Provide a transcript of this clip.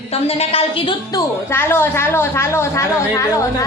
તમને મેં કાલ કીધું જ તું, ચાલો ચાલો ચાલો ચાલો ચાલો.